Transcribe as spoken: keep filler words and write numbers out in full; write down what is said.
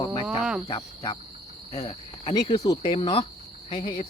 มาจับจับจับ เออ อันนี้คือสูตรเต็มเนาะให้ให้